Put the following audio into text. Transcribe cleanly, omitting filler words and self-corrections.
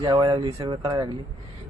जेवायला लागली, सगळं करायला लागली.